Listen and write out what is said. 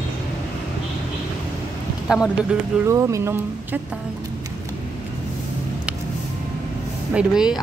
Kita mau duduk-duduk dulu minum Chatime. By the way,